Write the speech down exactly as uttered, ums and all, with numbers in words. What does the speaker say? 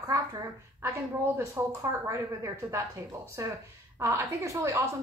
Craft room, I can roll this whole cart right over there to that table. So uh, I think it's really awesome.